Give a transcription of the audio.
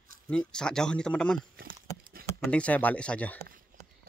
Ini sangat jauh nih teman-teman. Mending saya balik saja.